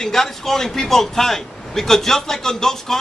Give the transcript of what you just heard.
God is calling people on time. Because just like on those